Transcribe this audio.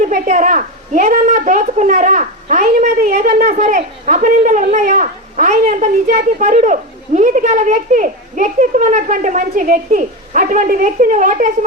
పెట్టారా? ఏదన్నా దోచుకున్నారా? ఆయన మీద ఏదన్నా సరే అపనిందలు ఉన్నాయా? ఆయన ఎంత నిజాయితీ పరుడు, నీతి గల వ్యక్తి, వ్యక్తిత్వం ఉన్నటువంటి మంచి వ్యక్తి. అటువంటి వ్యక్తిని ఓటేసి.